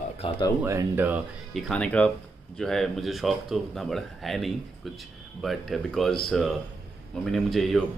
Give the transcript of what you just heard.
खाता हूँ। एंड ये खाने का जो है मुझे शौक़ तो उतना बड़ा है नहीं कुछ, but because mummy ने मुझे ये